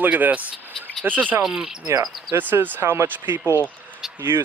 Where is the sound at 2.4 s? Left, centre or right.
Right.